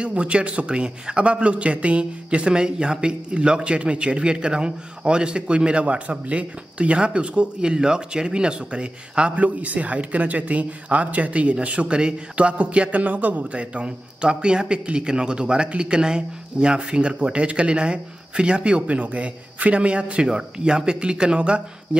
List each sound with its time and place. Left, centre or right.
0.0 s a man's voice: right
13.5 s a man's voice: right